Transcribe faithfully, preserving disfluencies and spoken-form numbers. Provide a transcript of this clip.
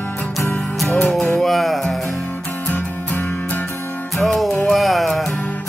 Oh, why? Oh, why?